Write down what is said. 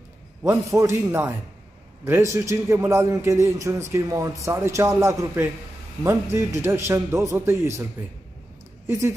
149। Grade 16 के मुलाजिम के लिए इंश्योरेंस की अमाउंट 4.5 लाख रुपए, मंथली डिडक्शन 223 रुपये। इसी।